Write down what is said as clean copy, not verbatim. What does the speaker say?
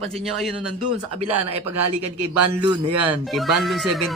Pansin nyo, ayun, nandun sa kabila na ipaghalikan kay Banlun. Ayan, kay Banlun 7.